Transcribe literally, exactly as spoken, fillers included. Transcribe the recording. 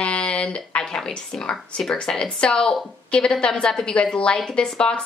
And I can't wait to see more. Super excited. So give it a thumbs up if you guys like this box.